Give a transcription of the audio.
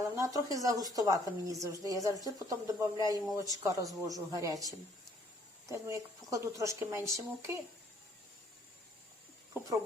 Вона трохи загустовата мені завжди. Я завжди потім додаю молочка, розвожу гарячим. Та я думаю, як покладу трошки менше муки, попробую.